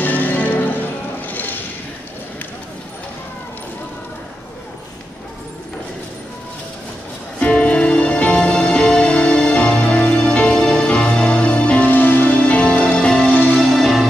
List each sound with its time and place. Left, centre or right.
0.0 s music: left
1.2 s a sound: left
7.3 s music: left
13.7 s music: centre